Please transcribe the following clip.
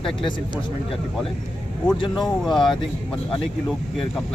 Contactless enforcement যাকে বলে, ওর জন্য I think অনেকই লোকের।